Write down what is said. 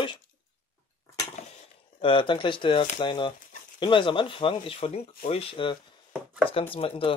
Dann gleich der kleine Hinweis am Anfang. Ich verlinke euch das Ganze mal in der